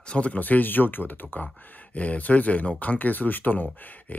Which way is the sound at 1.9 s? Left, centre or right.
Left.